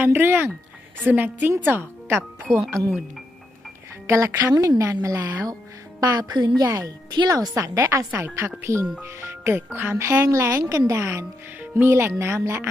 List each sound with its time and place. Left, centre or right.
0.0 s speech: right
4.0 s speech: right
4.5 s speech: right
6.0 s a woman's voice: right
10.0 s speech: right